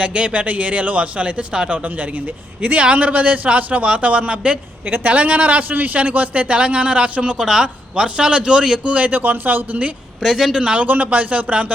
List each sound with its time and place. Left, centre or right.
0.0 s a man's voice: right
2.6 s a man's voice: right
7.3 s a man's voice: centre
8.8 s speech: right
10.2 s speech: centre
10.5 s a man's voice: right
10.8 s a man's voice: right